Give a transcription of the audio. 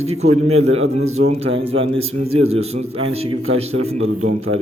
Çizgi koyduğum yerlere adınız, doğum tarihiniz ve anne isminizi yazıyorsunuz. Aynı şekilde karşı tarafın da adı, doğum tarihi.